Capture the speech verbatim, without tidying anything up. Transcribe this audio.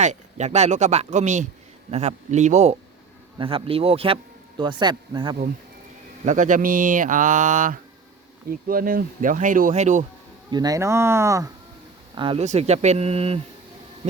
อยากได้รถกระบะก็มีนะครับรีโว นะครับรีโวแคปตัว Z นะครับผม แล้วก็จะมีอ่า อีกตัวหนึ่งเดี๋ยวให้ดูให้ดูอยู่ไหนเนาะ อ่ารู้สึกจะเป็น